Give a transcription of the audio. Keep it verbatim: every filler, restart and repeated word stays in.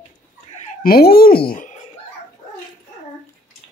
Move!